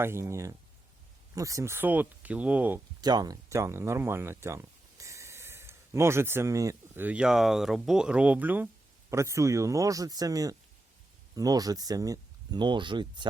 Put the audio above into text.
Ну, 700 кіло тяне, тяне, нормально тяне. Ножицями я роблю, працюю ножицями.